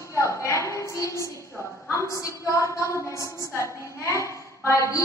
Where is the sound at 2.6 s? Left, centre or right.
Left.